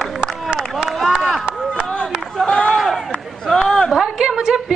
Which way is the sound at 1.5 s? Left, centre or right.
Right.